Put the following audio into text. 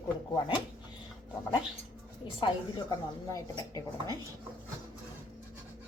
കൊടുക്കുവാണേ. നമ്മുടെ ഈ സൈഡിലൊക്കെ നന്നായിട്ട് പുരട്ടി കൊടുക്കണേ.